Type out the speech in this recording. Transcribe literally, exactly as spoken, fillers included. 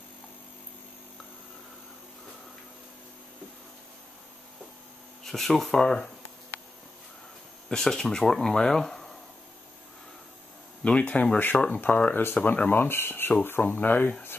So, so far the system is working well. The only time we're short in power is the winter months, so from now